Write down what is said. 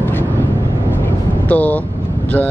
Ito, dyan.